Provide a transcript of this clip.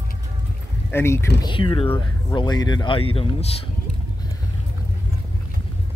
Any computer related items.